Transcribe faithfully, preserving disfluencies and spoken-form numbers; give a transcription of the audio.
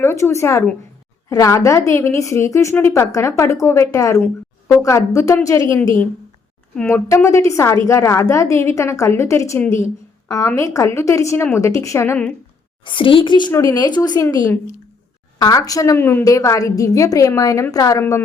చూశారు. రాధాదేవిని శ్రీకృష్ణుడి పక్కన పడుకోబెట్టారు. ఒక అద్భుతం జరిగింది. మొట్టమొదటిసారిగా రాధాదేవి తన కళ్ళు తెరిచింది. ఆమె కళ్ళు తెరిచిన మొదటి క్షణం శ్రీకృష్ణుడినే చూసింది. ఆ క్షణం నుండే వారి దివ్య ప్రేమాయణం ప్రారంభం.